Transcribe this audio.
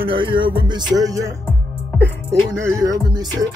Unu hear what mi seh, yeah. Unu hear what mi seh.